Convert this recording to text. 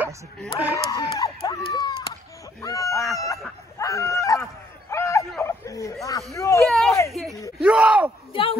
Yo! Yo!